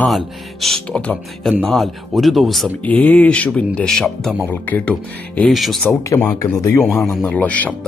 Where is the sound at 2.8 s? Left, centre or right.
Left.